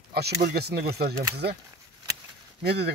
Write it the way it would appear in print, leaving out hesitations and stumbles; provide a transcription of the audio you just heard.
Aşı bölgesini de göstereceğim size. Ne dedik?